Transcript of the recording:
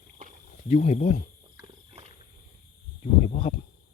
อยู่ให้บ่นี่ อยู่ให้บ่ครับ